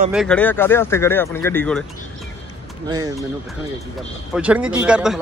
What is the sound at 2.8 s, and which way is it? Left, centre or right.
Speech, centre.